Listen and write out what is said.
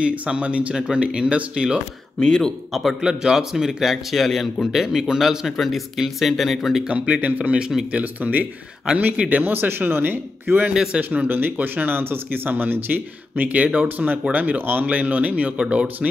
సంబంధించినటువంటి ఇండస్ట్రీలో మీరు ఆ పర్టికులర్ జాబ్స్ని మీరు క్రాక్ చేయాలి అనుకుంటే మీకు ఉండాల్సినటువంటి స్కిల్స్ ఏంటి అనేటువంటి కంప్లీట్ ఇన్ఫర్మేషన్ మీకు తెలుస్తుంది. అండ్ మీకు ఈ డెమో సెషన్లోనే Q&A session ఉంటుంది. క్వశ్చన్ అండ్ ఆన్సర్స్కి సంబంధించి మీకు ఏ డౌట్స్ ఉన్నా కూడా మీరు ఆన్లైన్లోనే మీ యొక్క డౌట్స్ని